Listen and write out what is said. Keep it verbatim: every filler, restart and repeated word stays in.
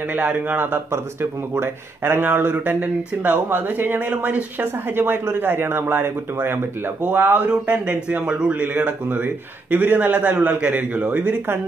ആരും കാണാത്ത അപ്പുറത്തെ സ്റ്റെപ്പും കൂടെ ഇറങ്ങാനുള്ള ഒരു ടെൻഡൻസി ഉണ്ടാവും. അതെന്ന് വെച്ച് കഴിഞ്ഞാൽ മനുഷ്യ സഹജമായിട്ടുള്ള ഒരു കാര്യമാണ്, നമ്മൾ ആരെയും കുറ്റം പറയാൻ പറ്റില്ല. അപ്പോൾ ആ ഒരു ടെൻഡൻസി നമ്മളുടെ ഉള്ളിൽ കിടക്കുന്നത് ഇവര് നല്ല തലമുള്ള ആൾക്കാരായിരിക്കുമല്ലോ. ഇവര്.